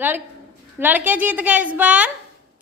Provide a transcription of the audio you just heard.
लड़के जीत गए इस बार।